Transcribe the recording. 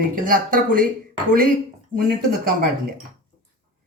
ഇതിന് അത്ര പുളി മുന്നിട്ട് നിൽക്കാൻ പാടില്ല.